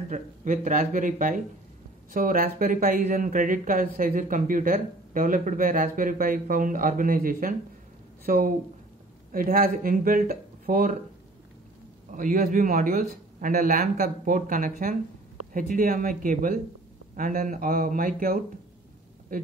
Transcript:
With Raspberry Pi. So Raspberry Pi is a credit card sized computer developed by Raspberry Pi Found organization. So it has inbuilt 4 USB modules and a LAN port connection, HDMI cable and an mic out. It